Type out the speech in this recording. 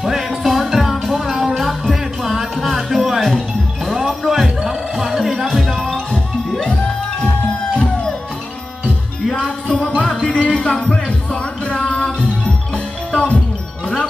พระเอกสอนรามของเรารับเทศมหาชาติด้วยพร้อมด้วยคำขวัญนี่ครับพี่น้อง อยากสุขภาพที่ดีกับพระเอกสอนราม ต้องรับ